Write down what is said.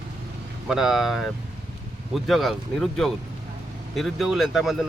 మన ఉద్యోగాలు, నిరుద్యోగులు ఎంతమంది?